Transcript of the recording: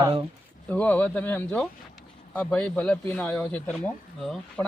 તો હવે તમે સમજો, આ ભાઈ ભલે પીને આવ્યો છે ખેતરમાં, પણ.